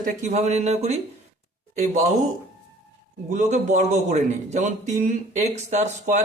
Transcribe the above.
এটা কিভাবে নির্ণয় করি? এই বাহুগুলোকে বর্গ করে নিই, যেমন 3x তার স্কোয়ার।